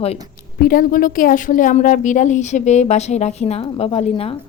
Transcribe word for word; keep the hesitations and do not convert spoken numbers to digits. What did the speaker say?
হয়। বিড়ালগুলোকে আসলে আমরা বিড়াল হিসেবে বাসায় রাখি না বা পালি না।